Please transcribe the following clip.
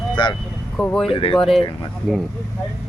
Khoboi gore.